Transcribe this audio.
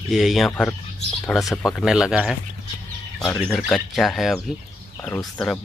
ये यहाँ पर थोड़ा सा पकने लगा है और इधर कच्चा है अभी, और उस तरफ।